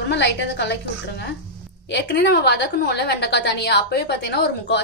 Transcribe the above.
அப்புறமா லைட்டாக அதை கலக்கி விட்டுருங்க. ஏற்கனவே நம்ம வதக்கணும்ல வெண்டைக்காய் தனியாக, அப்போவே பார்த்தீங்கன்னா ஒரு முக்கால்.